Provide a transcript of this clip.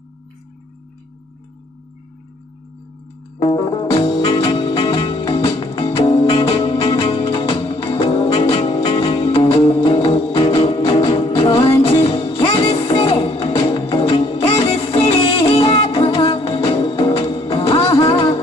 Going to Kansas City, Kansas City, here I come. Uh-huh.